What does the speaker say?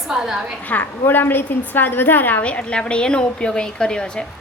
સ્વાદ આવે. હા, ગોળ આંબલીથી સ્વાદ વધારે આવે એટલે આપણે એનો ઉપયોગ અહીં કર્યો છે.